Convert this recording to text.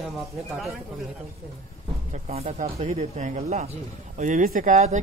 हम अपने कांटे से कम नहीं तोलते हैं। अच्छा, कांटा से आप सही देते हैं गल्ला? जी। और ये भी शिकायत है।